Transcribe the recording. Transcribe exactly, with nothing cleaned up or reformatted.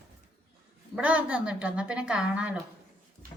ഇവിടെ വന്ന് നിന്നിട്ടോ, എന്നാ പിന്നെ കാണാലോ.